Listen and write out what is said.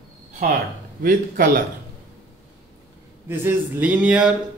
Heart with color. This is linear.